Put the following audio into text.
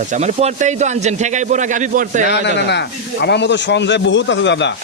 আচ্ছা, মানে পর্তাই তো আনছেন, ঠেকাই পড়া গাভি পড়তে। না না না না, আমার মতো সঞ্জয় বহুত আছে দাদা।